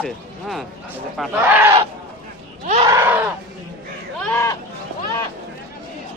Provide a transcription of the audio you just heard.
হ্যাঁ, এই যে পাঠা।